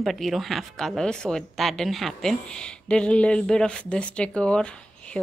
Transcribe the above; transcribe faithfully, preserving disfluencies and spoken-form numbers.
But we don't have colors, so that didn't happen. Did a little bit of this decor here.